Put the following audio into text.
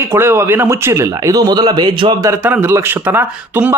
ಕೊಳವೆ ಬಾವಿಯನ್ನು ಮುಚ್ಚಿರಲಿಲ್ಲ. ಇದು ಮೊದಲ ಬೇಜವಾಬ್ದಾರಿತನ, ನಿರ್ಲಕ್ಷ್ಯತನ. ತುಂಬಾ.